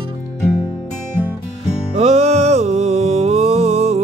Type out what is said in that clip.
Oh.